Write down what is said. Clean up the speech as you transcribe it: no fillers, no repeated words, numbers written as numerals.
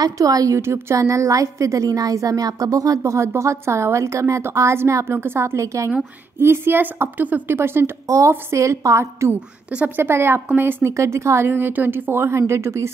Back to our YouTube channel Life with Aleena Aiza में आपका बहुत बहुत बहुत सारा welcome है। तो आज मैं आप लोगों के साथ लेके आई हूँ ECS up to 50% off sale part 2। तो सबसे पहले आपको मैं ये स्नीकर दिखा रही हूँ, ये 2400 रुपीज़।